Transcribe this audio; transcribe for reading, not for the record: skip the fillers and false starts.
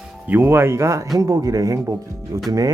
요 아이가 행복이래, 행복. 요즘에.